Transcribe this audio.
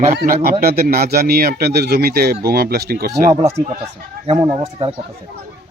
আপনাদের না জানিয়ে আপনাদের জমিতে বোমা ব্লাস্টিং করছে। বোমা ব্লাস্টিং করতেছে, এমন অবস্থা তারা করতেছে।